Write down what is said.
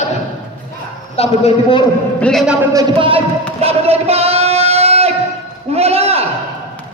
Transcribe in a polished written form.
Number 24, binigay number 25, number 25! Wala!